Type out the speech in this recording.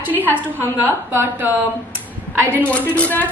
Actually has to hung up, but I didn't want to do that.